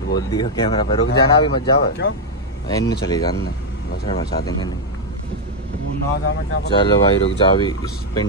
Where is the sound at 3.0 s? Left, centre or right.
Centre.